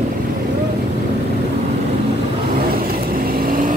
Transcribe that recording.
(no speech)